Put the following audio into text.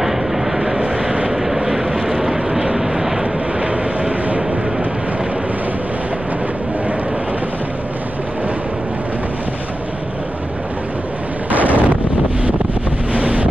(no speech)